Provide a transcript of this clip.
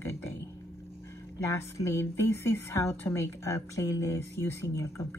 Good day. Lastly, this is how to make a playlist using your computer.